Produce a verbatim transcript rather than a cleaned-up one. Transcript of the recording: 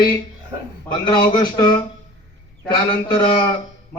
पंधरा ऑगस्ट, त्यानंतर.